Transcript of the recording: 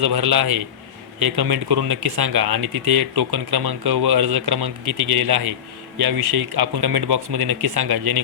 भरला आहे हे कमेंट करून नक्की सांगा आणि तिथे टोकन क्रमांक व अर्ज क्रमांक किती गेलेला आहे याविषयी आपण कमेंट बॉक्समध्ये नक्की सांगा, जेणे.